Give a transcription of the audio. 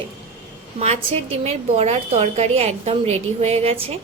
মাছের ডিমের বড়ার তরকারি একদম রেডি হয়ে গেছে।